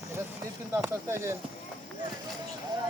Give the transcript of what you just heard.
এটা স্লিপ কিন্তু আস্তে আস্তে আসেন।